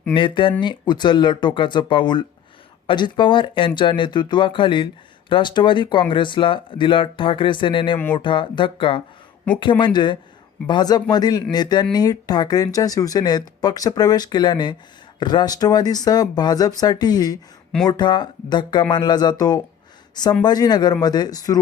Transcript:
नेत्यांनी उचललं टोकाचं पाऊल. अजित पवार यांच्या नेतृत्वाखालील राष्ट्रवादी काँग्रेसला दिला ठाकरे सेनेने मोठा धक्का. मुख्य म्हणजे भाजपमधील नेत्यांनीही ठाकरेंच्या शिवसेनेत पक्षप्रवेश केल्याने राष्ट्रवादीसह भाजपसाठीही मोठा धक्का मानला जातो. संभाजीनगरमध्ये सुरू.